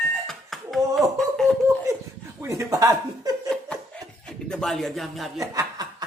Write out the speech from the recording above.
โอ้ยผู้ใหญ่บ้าน อินเตอร์บาเหลียบยามยามอยู่